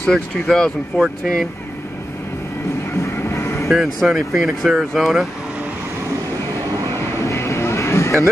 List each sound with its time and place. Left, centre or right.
0.0 s speech: centre
3.0 s music: left
3.6 s speech: centre
7.2 s vehicle: left